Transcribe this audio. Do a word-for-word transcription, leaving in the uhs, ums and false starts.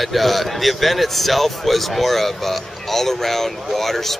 Uh, the event itself was more of a all-around water